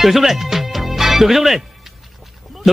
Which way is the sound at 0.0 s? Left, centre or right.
Centre.